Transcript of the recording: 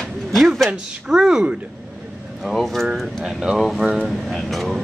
You've been screwed! Over and over and over.